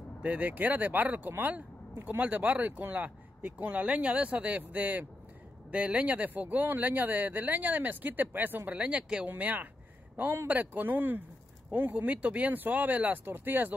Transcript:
De que era de barro el comal, un comal de barro y con la leña de esa de leña de fogón, leña de mezquite, pues, hombre, leña que humea. Hombre, con un jumito bien suave, las tortillas.